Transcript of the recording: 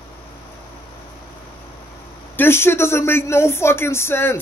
This shit doesn't make no fucking sense.